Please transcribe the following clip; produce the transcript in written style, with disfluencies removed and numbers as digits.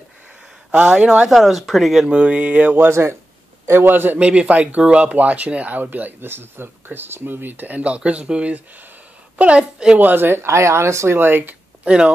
You know, I thought it was a pretty good movie. It wasn't, maybe if I grew up watching it, I would be like, this is the Christmas movie to end all Christmas movies. But it wasn't. I honestly, like, you know,